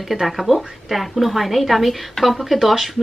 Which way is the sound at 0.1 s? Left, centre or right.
Centre.